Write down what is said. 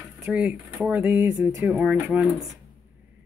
3, 4 of these and 2 orange ones.